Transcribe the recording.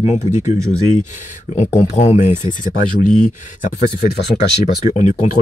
Pour dire que José, on comprend, mais c'est pas joli. Ça peut se faire de façon cachée parce qu'on ne contrôle.